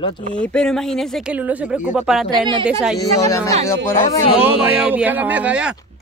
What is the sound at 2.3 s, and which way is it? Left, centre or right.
Speech, centre.